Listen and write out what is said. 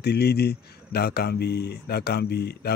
A lady that can be.